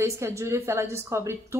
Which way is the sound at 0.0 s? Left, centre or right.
Right.